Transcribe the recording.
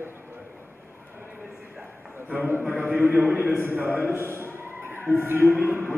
Então, na categoria universitários, o filme.